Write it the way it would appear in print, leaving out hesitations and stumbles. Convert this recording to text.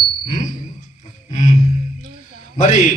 మరి.